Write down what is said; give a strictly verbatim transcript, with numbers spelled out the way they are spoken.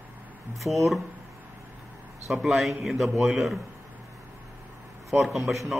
before supplying in the boiler for combustion.